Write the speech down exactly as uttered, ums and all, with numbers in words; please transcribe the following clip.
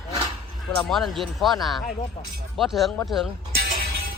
พลหมอนั่นยืนฟ้อหนา บ่ถึงบ่ถึง